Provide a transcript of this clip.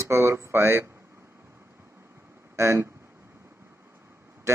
Power 5 and 10.